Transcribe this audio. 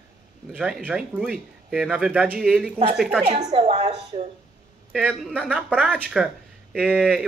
Já inclui. Na verdade, ele com Faz expectativa. diferença, eu acho. Na prática, eu